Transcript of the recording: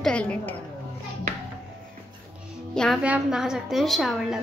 Toilet, यहाँ पे आप नहा सकते हैं, शावर लगा।